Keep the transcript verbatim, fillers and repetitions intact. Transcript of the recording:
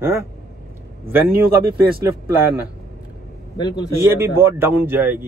है? वेन्यू का भी फेसलिफ्ट प्लान है, ये बिल्कुल सही बात है। भी बहुत डाउन जाएगी।